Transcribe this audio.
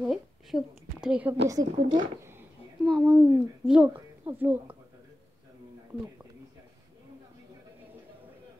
Și 38 de secunde. Mamă, vlog, vlog, vlog.